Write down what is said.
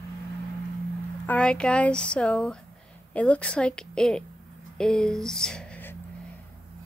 Alright guys, so it looks like it is.